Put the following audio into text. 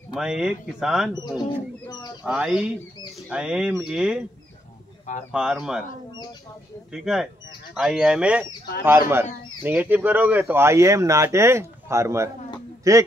मैं एक किसान हूँ। I am a farmer, ठीक है, I am a farmer। Negative करोगे तो I am not a farmer, ठीक।